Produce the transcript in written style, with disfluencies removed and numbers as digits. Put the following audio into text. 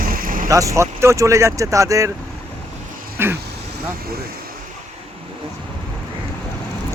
তা সত্ত্বেও চলে যাচ্ছে তাদের। না করে।